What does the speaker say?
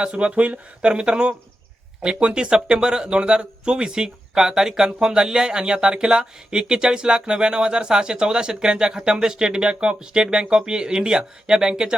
सुरुवात होईल. तर मित्रांनो, 29 सप्टेंबर 2024 ही तारीख कन्फर्म झालेली आहे आणि या तारखेला 41,99,614 शेतकऱ्यांच्या खात्यामध्ये state bank of India या बँकेच्या.